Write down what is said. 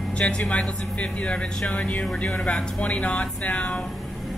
Gen 2 Michelson 50 that I've been showing you. We're doing about 20 knots now.